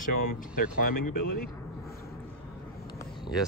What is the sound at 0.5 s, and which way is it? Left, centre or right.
Speech, left.